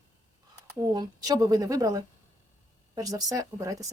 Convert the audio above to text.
Що би ви не вибрали, перш за все, обирайте себе.